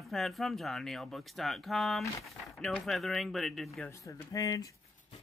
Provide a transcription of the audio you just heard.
Pad from johnnneilbooks.com. No feathering, but it did go through the page.